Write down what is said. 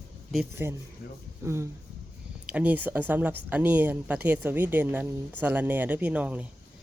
Different. อืมอันนี้สำหรับอันนี้อันประเทศสวีเดนอันสะระแหน่เด้อพี่น้องนี่